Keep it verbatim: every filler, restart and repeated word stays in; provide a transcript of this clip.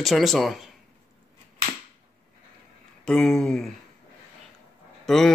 Turn this on. Boom. Boom.